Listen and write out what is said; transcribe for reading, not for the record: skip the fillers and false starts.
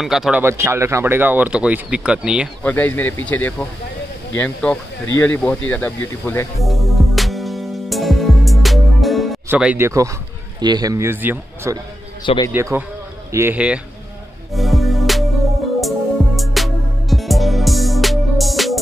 उनका थोड़ा बहुत ख्याल रखना पड़ेगा और तो कोई दिक्कत नहीं है। और गाइज मेरे पीछे देखो, गैंगटॉक रियली बहुत ही ज़्यादा ब्यूटीफुल है। सो गाइज देखो ये है museum, sorry so guys देखो ये है।